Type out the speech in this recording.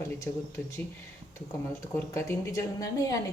ಇಜ್ಜ ಗೊತ್ತುಜ್ಜಿ. ತೂಕ ಮಲ್ತ್ ಕೊರ್ಕ ತಿಂದಿ ಜಲ್ನಾಂಡ ಯಾನೆ.